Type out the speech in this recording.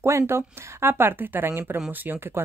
Descuento. Aparte estarán en promoción que cuando